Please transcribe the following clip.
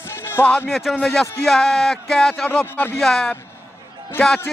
फहद मियां चन्नू ने यस किया है, कैच ड्रॉप कर दिया है, कैच।